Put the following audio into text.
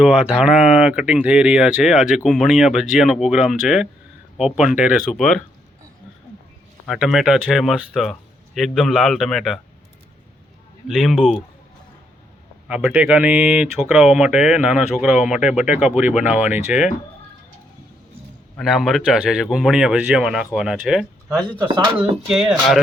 તો આ ધાણા કટિંગ થઈ રહ્યા છે. આજે કુંભણિયા ભજીયાનો પ્રોગ્રામ છે ઓપન ટેરેસ ઉપર. આ ટમેટા છે મસ્ત, એકદમ લાલ ટમેટા, લીંબુ. આ બટેકાની છોકરાઓ માટે, નાના છોકરાઓ માટે બટેકા પૂરી બનાવવાની છે. અને આ મરચાં છે જે કુંભણિયા ભજીયામાં નાખવાના છે. હજી તો ચાલુ જ કે. આ.